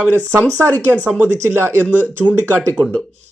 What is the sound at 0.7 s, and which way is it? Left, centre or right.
Speech, left.